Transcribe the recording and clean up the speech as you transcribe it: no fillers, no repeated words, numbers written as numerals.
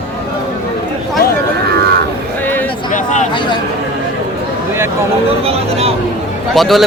কত হলে?